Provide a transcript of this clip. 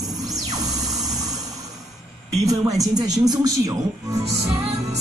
缤纷万千再生松石油。